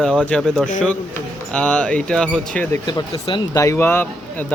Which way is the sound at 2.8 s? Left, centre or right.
Left.